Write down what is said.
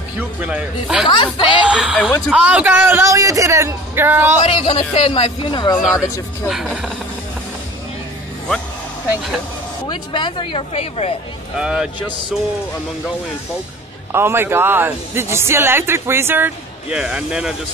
Puke when I Disgusting! I want to. Oh, girl, no, you didn't, girl. So what are you gonna say at my funeral now that you've killed me? What? Thank you. Which bands are your favorite? Just saw a Mongolian folk. Oh my god. Did you see Electric Wizard? Yeah, and then I just